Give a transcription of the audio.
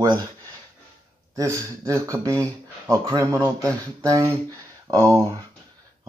Whether this could be a criminal thing or.